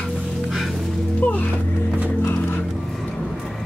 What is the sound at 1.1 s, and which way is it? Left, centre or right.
Music, left.